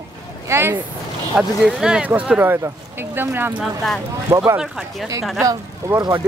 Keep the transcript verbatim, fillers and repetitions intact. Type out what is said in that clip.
अनि आजको एक्सपिरियन्स कस्तो रह्यो त? एकदम राम्रो। बबाल। एकदम। ओभर खट्यो।